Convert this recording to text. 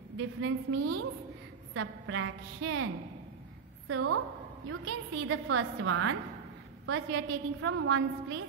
Difference means subtraction. So you can see the first one. First we are taking from ones place.